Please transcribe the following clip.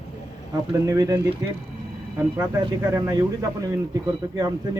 आपलं निवेदन देतील आणि प्रांताधिकाऱ्यांना एवढीच आपण विनंती करतो की आमचं.